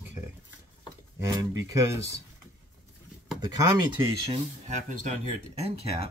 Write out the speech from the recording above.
Okay, and because the commutation happens down here at the end cap,